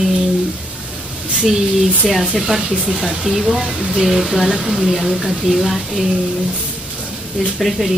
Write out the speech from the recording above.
Si se hace participativo de toda la comunidad educativa, es preferible.